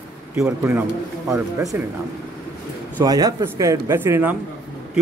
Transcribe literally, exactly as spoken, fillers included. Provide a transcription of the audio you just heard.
Tuberculinum or Bacillinum. So I have prescribed Bacillinum.